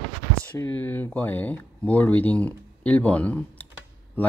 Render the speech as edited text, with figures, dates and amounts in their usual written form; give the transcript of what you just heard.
7과의 More Reading 1번.